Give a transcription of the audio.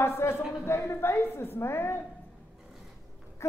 Process on a daily basis, man.